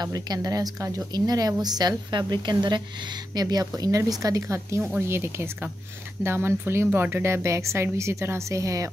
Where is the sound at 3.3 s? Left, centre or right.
Right.